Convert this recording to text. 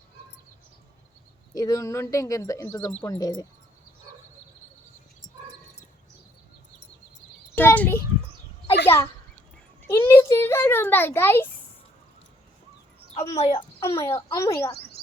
ఇది ఉండుంటే ఇంక ఇంత ఇంత దుంప ఉండేది. చూడండి. అయ్యా, ఇన్ని చీరలు ఉండాలి గైస్. అమ్మయ్య అమ్మయ్య అమ్మయ్య.